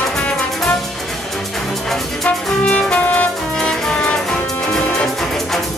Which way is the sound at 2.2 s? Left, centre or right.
Centre.